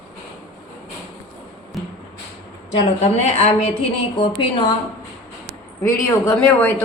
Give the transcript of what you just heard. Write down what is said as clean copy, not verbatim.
ચાલો, તમને આ મેથીની કોફીનો વિડીયો ગમ્યો હોય તો.